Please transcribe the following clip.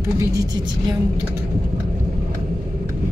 Победить эти ямы тут.